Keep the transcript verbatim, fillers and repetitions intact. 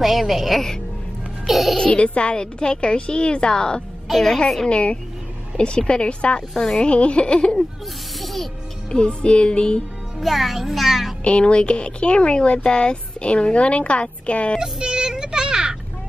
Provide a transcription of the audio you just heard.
There, there. She decided to take her shoes off. They were hurting her. And she put her socks on her hands. It's silly. Nine, nine. And we got Camry with us, and we're going in Costco. Sit in the back.